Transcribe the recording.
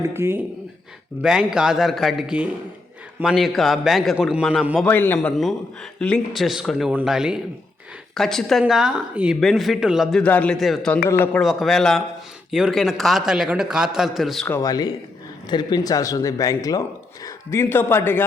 కార్డుకి, బ్యాంక్ ఆధార్ కార్డుకి, మన యొక్క బ్యాంక్ అకౌంట్కి మన మొబైల్ నెంబర్ను లింక్ చేసుకొని ఉండాలి. ఖచ్చితంగా ఈ బెనిఫిట్ లబ్ధిదారులు అయితే తొందరలో కూడా ఒకవేళ ఎవరికైనా ఖాతా లేకుంటే ఖాతాలు తెలుసుకోవాలి, తెరిపించాల్సి ఉంది బ్యాంక్లో. దీంతో పాటుగా.